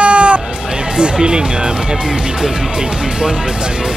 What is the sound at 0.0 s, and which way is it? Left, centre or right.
Music, right.